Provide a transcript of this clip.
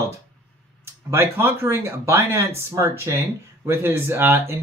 By conquering Binance Smart Chain with his